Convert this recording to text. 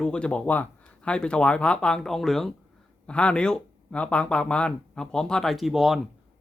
รู้ก็จะบอกว่าให้ไปถวายพระปางทองเหลือง5 นิ้วนะปางปากมารนะพร้อมผ้าไตรจีวร